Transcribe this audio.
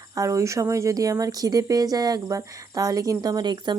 আর ওই সময় যদি আমার খিদে পেয়ে যায় একবার, তাহলে কিন্তু আমার এক্সাম।